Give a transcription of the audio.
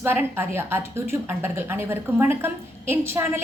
Swaran Arya art YouTube அன்பர்கள் அனைவருக்கும் வணக்கம். என் சேனலை